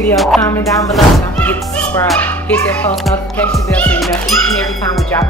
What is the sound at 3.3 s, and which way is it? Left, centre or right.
Speech, centre.